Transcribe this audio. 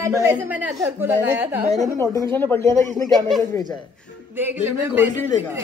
वैसे मैंने अथर को लगाया था। मैंने तो नोटिफिकेशन में पढ़ लिया था कि इसने क्या मैसेज भेजा है, देख लेकिन मैंने खोल के नहीं देखा।